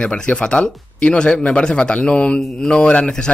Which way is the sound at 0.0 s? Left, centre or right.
Left.